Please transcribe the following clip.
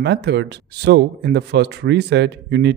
Methods. So in the first reset, you need